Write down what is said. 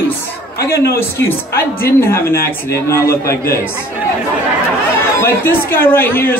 I got no excuse. I didn't have an accident and I look like this. Like this guy right here is